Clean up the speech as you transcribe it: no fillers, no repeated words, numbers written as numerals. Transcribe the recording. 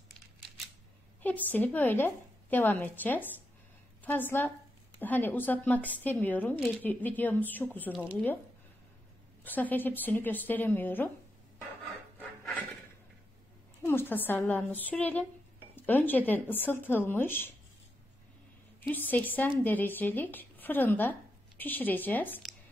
Hepsini böyle devam edeceğiz. Fazla hani uzatmak istemiyorum. Videomuz çok uzun oluyor. Bu sefer hepsini gösteremiyorum. Yumurta sarılarını sürelim. Önceden ısıtılmış 180 derecelik fırında pişireceğiz.